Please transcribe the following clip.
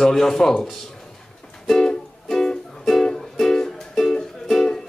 All your fault.